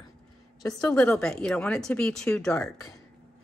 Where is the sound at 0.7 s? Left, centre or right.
Centre.